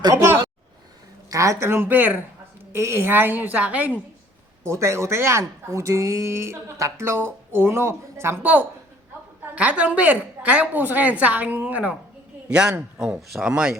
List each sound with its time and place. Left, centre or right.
0.1 s a woman's voice: right
1.3 s a woman's voice: right
4.6 s speech: right
9.6 s a woman's voice: centre